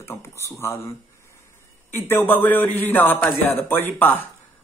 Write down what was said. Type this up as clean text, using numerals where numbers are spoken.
Tá um pouco surrado, né? Então o bagulho é original, rapaziada. Pode ir pá.